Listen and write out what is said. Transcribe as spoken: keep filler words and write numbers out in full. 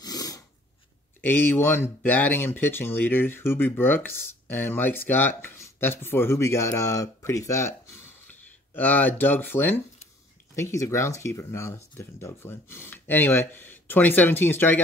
eighty-one batting and pitching leaders, Hubie Brooks and Mike Scott. That's before Hubie got uh, pretty fat. Uh, Doug Flynn. I think he's a groundskeeper. No, that's a different Doug Flynn. Anyway, twenty seventeen strikeout.